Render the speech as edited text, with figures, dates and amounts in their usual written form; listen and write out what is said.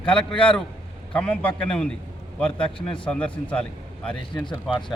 Collector గారు ఖమ్మం పక్కనే ఉంది, వారు తక్షణమే సందర్శించాలి ఆ రెసిడెన్షియల్ పాఠశాల.